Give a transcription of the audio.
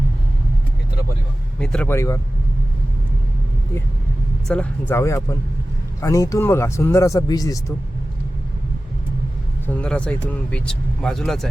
मित्र परिवार. मित्र परिवार. ठीक आहे, चला जाऊया आपण. आणि इथून बघा, सुंदर असा बीच दिसतो. सुंदर असा इथून बीच बाजूलाच आहे.